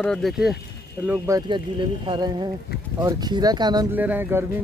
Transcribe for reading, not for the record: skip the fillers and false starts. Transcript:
और देखिए लोग बैठ के जलेबी खा रहे हैं और खीरा का आनंद ले रहे हैं गर्मी।